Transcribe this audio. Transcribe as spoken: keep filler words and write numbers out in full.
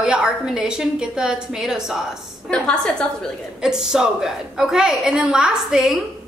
Oh yeah, our recommendation, get the tomato sauce. The pasta itself is really good. It's so good. Okay, and then last thing.